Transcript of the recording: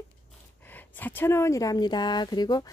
4,000원이랍니다. 그리고